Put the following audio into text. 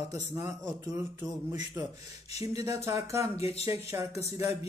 Tahtasına oturtulmuştu. Şimdi de Tarkan Geçecek şarkısıyla.